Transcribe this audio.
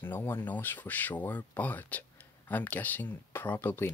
No one knows for sure, but I'm guessing probably